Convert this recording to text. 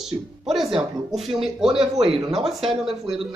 Por exemplo, o filme O Nevoeiro, não a série O Nevoeiro do